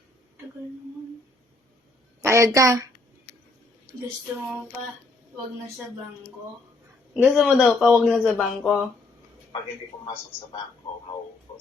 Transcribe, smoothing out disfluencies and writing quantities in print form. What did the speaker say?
Tagal naman. Payag ka. Gusto mo pa, wag na sa bangko. Gusto mo daw pa, wag na sa bangko. Pag hindi pumasok sa bangko, mauubos.